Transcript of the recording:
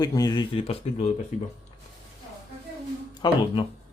Мені зрители поскидывали, спасибо. Так, а де воно? Холодно.